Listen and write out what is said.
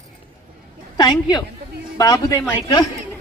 Thank you. బాబుదే mic.